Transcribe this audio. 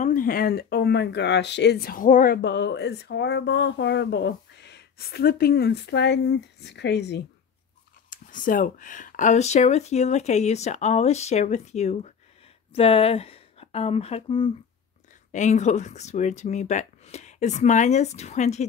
And oh my gosh, it's horrible. It's horrible, horrible. Slipping and sliding. It's crazy. So I will share with you, like I used to always share with you, the how come the angle looks weird to me, but it's minus 20.